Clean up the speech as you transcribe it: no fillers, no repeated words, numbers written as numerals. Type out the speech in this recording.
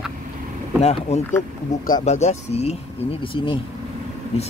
Nah, untuk buka bagasi ini di sini.